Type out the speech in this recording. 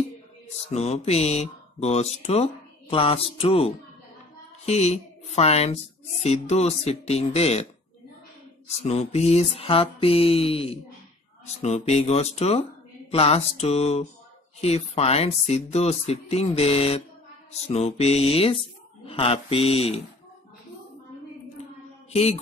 Snoopy goes to class 2. He finds Sidhu sitting there. Snoopy is happy. Snoopy goes to class 2. He finds Sidhu sitting there. Snoopy is happy. He